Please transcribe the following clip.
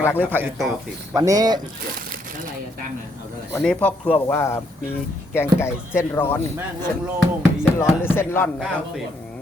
รักหรือผักอีตูวันนี้ เท่าไหร่อะตังค์อะเอาเท่าไหร่ วันนี้พ่อครัวบอกว่ามีแกงไก่เส้นร้อน แม่งโล่งๆ เส้นร้อนหรือเส้นร่อนนะครับ 90